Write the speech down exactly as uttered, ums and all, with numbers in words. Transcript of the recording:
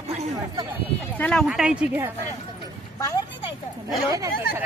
चला, उठायची घ्या. बाहेर नाही जायचं.